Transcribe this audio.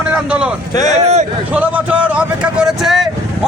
আন্দোলন 16 বছর অপেক্ষা করেছে।